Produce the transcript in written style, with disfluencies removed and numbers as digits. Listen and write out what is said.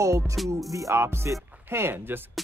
To the opposite hand. Just